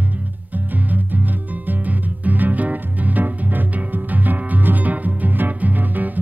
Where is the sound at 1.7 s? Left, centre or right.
Right.